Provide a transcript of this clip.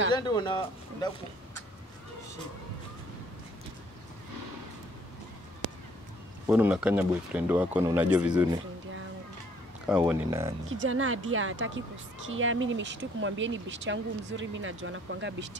Ndio una ndaku. Mbona unakanya boyfriend wako na unajua vizuri? Friend yangu. Kama huo ni nani? Kijana hadi hataki kusikia. Mimi nimeishi tu kumwambia ni beshte yangu mzuri, mimi najua nakuanga beshte.